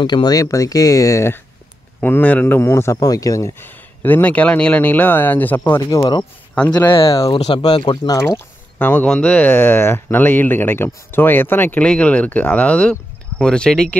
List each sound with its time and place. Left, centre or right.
0.0 s speech: left
0.4 s speech: left
2.0 s speech: left
2.4 s a man's voice: left
3.0 s speech: left
3.6 s speech: left
5.6 s speech: left
6.9 s speech: left
8.2 s speech: left
11.8 s speech: centre